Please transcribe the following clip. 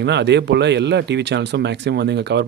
அதே போல் எல்லா TV சேனல்ஸும் maximum வந்து இங்கே கவர்.